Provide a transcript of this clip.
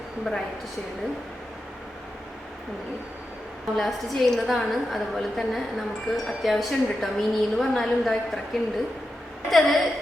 Bright shade last ചെയ്യുന്നതാണ്. അതുപോലെ തന്നെ നമുക്ക് അത്യാവശ്യം ഉണ്ട് കേട്ടോ. മിനി എന്ന് പറഞ്ഞാലും ഇതാ ഇത്രയ്ക്കുണ്ട്. അടുത്തത്.